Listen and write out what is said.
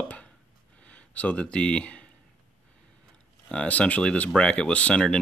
So that the essentially this bracket was centered in.